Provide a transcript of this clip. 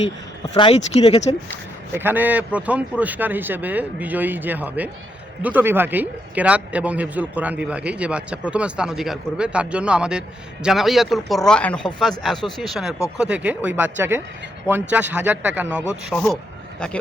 Prize কি রেখেছেন? এখানে প্রথম পুরস্কার হিসেবে বিজয়ী যে হবে দুটো বিভাগেই, কেরাত এবং হিফজুল কোরআন বিভাগেই যে বাচ্চা প্রথম স্থান অধিকার করবে তার জন্য আমাদের জামাইয়াতুল কোররা অ্যান্ড হুফাজ অ্যাসোসিয়েশনের পক্ষ থেকে ওই বাচ্চাকে 50,000 টাকা নগদ সহ তাকে।